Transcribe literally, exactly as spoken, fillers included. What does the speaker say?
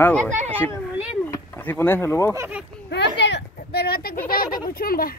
Así, así ponéselo vos. Ah, pero, pero te cortar esta cuchumba.